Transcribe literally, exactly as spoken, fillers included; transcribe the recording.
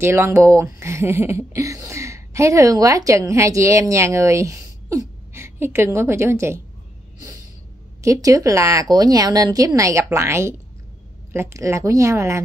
Chị Loan buồn. Thấy thương quá chừng hai chị em nhà người. Thấy cưng quá cô chú anh chị. Kiếp trước là của nhau nên kiếp này gặp lại là là của nhau là làm.